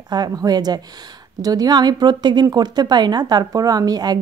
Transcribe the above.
হয়ে যায়। যদিও আমি প্রত্যেক দিন করতে পারি না, তারপরও আমি।